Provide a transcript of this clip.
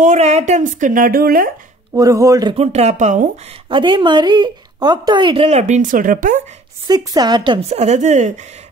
4 ஆட்டம்ஸ்க்கு நடுவில் ஒரு ஹோல் இருக்கும், ட்ராப் ஆகும். அதே மாதிரி ஆக்டாஹைட்ரல் அப்படின்னு சொல்கிறப்ப 6 ஆட்டம்ஸ், அதாவது